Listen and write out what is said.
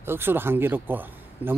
억수로 한계롭고 너무.